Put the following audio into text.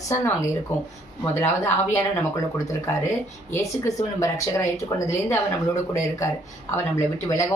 பிரசன்னம் அங்கே இருக்கும். முதலாவது ஆவியானவர் நமக்குள்ள கொடுத்துருக்காரு. இயேசு கிறிஸ்துவ நம்ம ரட்சகராக ஏற்றுக்கொண்டதுலேருந்து அவர் நம்மளோட கூட இருக்காரு. அவர் நம்மளை விட்டு விலகவும்.